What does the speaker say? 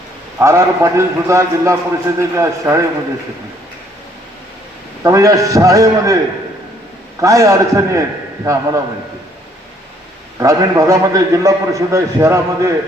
RR Patil सुद्धा जिल्हा परिषदेच्या शाळेमध्ये शिकले. त्यामुळे या शाळेमध्ये काय अडचणी आहेत हे आम्हाला माहिती आहे. ग्रामीण भागामध्ये जिल्हा परिषद आहे, शहरामध्ये.